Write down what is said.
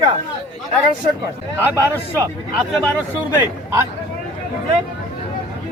1100 কয়। আর 1200 আছে, 1200 উঠবে। আর।